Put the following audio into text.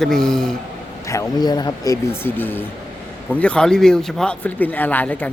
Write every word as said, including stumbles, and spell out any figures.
จะมีแถวไม่เยอะนะครับ A B C D ผมจะขอรีวิวเฉพาะฟิลิปปินส์แอร์ไลน์แล้วกัน